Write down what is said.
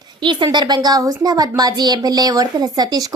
ఈ సందర్భంగా హుస్నాబాద్ మాజీ ఎమ్మెల్యే వొడితల సతీష్.